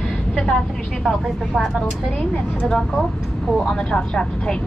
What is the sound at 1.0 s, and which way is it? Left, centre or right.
Speech, centre.